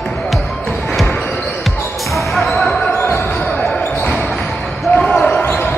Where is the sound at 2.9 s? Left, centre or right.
Left.